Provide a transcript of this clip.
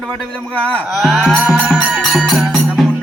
విధముగా.